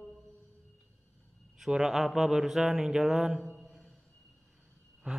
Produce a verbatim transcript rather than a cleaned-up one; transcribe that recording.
Suara apa barusan yang jalan? Ah.